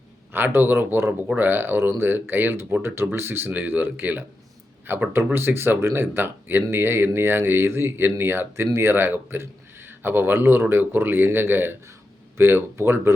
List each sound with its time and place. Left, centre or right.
0.3 s speech: right